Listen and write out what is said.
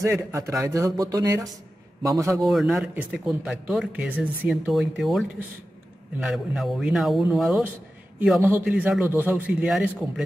Hacer a través de esas botoneras vamos a gobernar este contactor que es en 120 voltios en la bobina A1, A2, y vamos a utilizar los dos auxiliares